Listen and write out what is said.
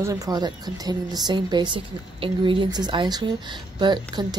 Product containing the same basic ingredients as ice cream, but